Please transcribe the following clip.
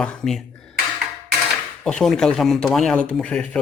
Mi osłonka do zamontowania, ale to muszę jeszcze